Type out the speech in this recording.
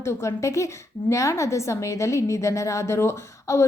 ಗಂಟೆಗೆ ಜ್ಞಾನದ ಸಮಯದಲ್ಲಿ ನಿಧನರಾದರು. ಅವರು.